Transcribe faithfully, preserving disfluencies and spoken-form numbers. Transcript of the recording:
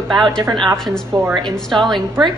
About different options for installing brick.